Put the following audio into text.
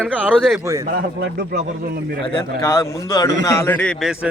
కనుక ఆ రోజే అయిపోయేది. ఫ్లడ్ ప్రాపర్ జోన్లో మీరు అదే కాదు, ముందు అడుగున ఆల్రెడీ బేస్.